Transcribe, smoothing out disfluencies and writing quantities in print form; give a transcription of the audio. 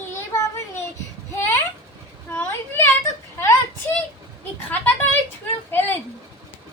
এইভাবে নেই। হ্যাঁ, আমারগুলো এত খেলাচ্ছি, এই খাতাটা আমি ছুঁড়ে ফেলে দিই।